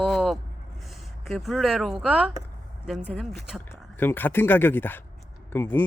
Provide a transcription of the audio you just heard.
그 Blue Arrow가 냄새는 미쳤다. 그럼 같은 가격이다. 그럼.